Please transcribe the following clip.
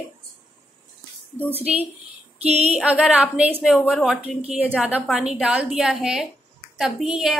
दूसरी कि अगर आपने इसमें ओवर वाटरिंग की है, ज़्यादा पानी डाल दिया है, तब भी ये